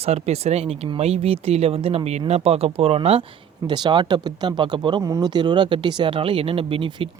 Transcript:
Sir பேசுகிறேன். இன்றைக்கி மைவி3ல வந்து நம்ம என்ன பார்க்க போகிறோன்னா, இந்த ஷார்ட்டை பற்றி தான் பார்க்க போகிறோம். 320 ரூபா கட்டி சேர்றனால என்னென்ன பெனிஃபிட்.